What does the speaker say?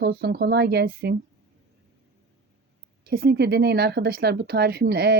Olsun, kolay gelsin. Kesinlikle deneyin arkadaşlar bu tarifimle.